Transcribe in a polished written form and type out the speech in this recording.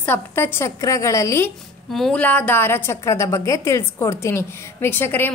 ಸಪ್ತ ಚಕ್ರಗಳಲ್ಲಿ ಮೂಲಾಧಾರ ಚಕ್ರದ ಬಗ್ಗೆ ತಿಳಿಸ್ಕೊಡ್ತೀನಿ ವೀಕ್ಷಕರೇ.